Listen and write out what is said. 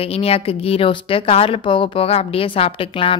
இனியாக்கு key roast. காரில் போக போக அப்படியே சாப்பிட்டுக்கலாம்.